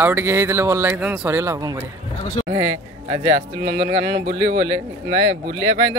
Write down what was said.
ଆଉ ଟିକେ ହେଇଥିଲେ ଭଲ ଲାଗିଥାନ୍ତା, ସରିଗଲା, ଆଉ କ'ଣ କରିବା। ଆଜି ଆସିଥିଲୁ ନନ୍ଦନକାନନ ବୁଲିବୁ ବୋଲେ, ନାଇଁ ବୁଲିବା ପାଇଁ ତ।